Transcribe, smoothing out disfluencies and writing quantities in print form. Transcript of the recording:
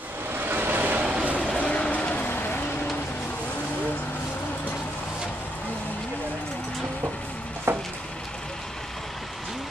(no speech)